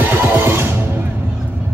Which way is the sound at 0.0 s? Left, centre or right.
Right.